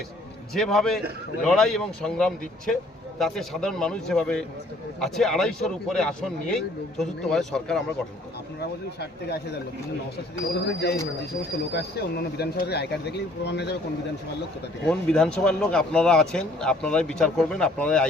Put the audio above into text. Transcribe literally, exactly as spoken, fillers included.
যেভাবে লড়াই এবং সংগ্রাম দিচ্ছে, তাতে সাধারণ মানুষ যেভাবে আছে, আড়াইশোর উপরে আসন নিয়েই চতুর্থবারের সরকার আমরা গঠন করব। আপনারা বলছেন ষাট থেকে আশি হাজার লোক, কিন্তু নওশাদ সিদ্দিকী বলেছেন যে যে সমস্ত লোক আসছে অন্যান্য বিধানসভা থেকে I card দেখলেই প্রমাণ হয়ে যাবে কোন বিধানসভার লোক কোথা থেকে। কোন বিধানসভার লোক আপনারা আছেন, আপনারাই বিচার করবেন, আপনারাই।